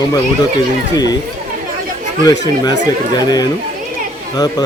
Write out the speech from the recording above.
November 1వ తేదీ నుంచి స్కూల్ అసిస్టెంట్ మ్యాథ్స్గా ఇక్కడ జాయిన్ అయ్యాను. దాదాపు.